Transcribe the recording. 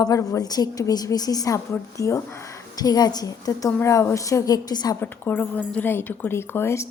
আবার বলছে একটু বেশি বেশি সাপোর্ট দিও, ঠিক আছে? তো তোমরা অবশ্যই ওকে একটু সাপোর্ট করো বন্ধুরা, এইটুকু রিকোয়েস্ট।